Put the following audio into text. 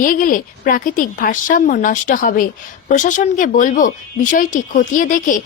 গেলে প্রাকৃতিক ভারসাম্য নষ্ট হবে। প্রশাসনকে বলবো বিষয়টি খতিয়ে দেখে।